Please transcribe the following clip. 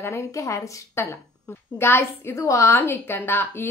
കാരണം എനിക്ക് ഹെയർ ഇഷ്ടമല്ല. ഗായ്സ്, ഇത് വാങ്ങിക്കണ്ട.